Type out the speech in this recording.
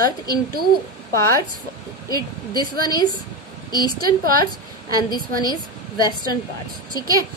Earth in two parts. This one is eastern parts and this one is western parts. ठीक है।